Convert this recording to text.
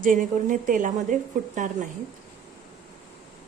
जेणेकरून हे तेलामध्ये फुटणार नाहीत.